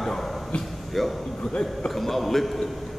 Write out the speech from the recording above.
Dog. Yep. Come out liquid.